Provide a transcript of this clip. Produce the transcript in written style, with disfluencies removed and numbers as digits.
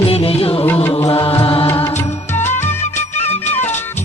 ನೆನೆಯುವ.